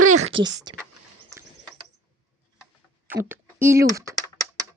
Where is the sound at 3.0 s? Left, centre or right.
Centre.